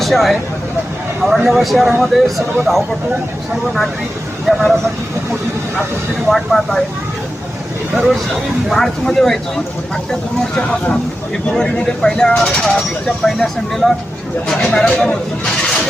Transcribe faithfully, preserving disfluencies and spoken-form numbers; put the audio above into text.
आहे. औरंगाबाद शहरामध्ये सर्व धावपटू, सर्व नागरिक या मॅरेथॉनची खूप मोठी आतुरतेने वाट पाहत आहेत. दरवर्षी मार्चमध्ये व्हायची, मागच्या दोन वर्षापासून फेब्रुवारीमध्ये पहिल्या वीकच्या पहिल्या संडेला ही मॅरेथॉन होती.